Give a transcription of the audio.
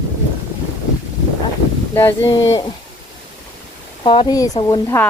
เดี๋ยวสิ พอที่สวุนถาม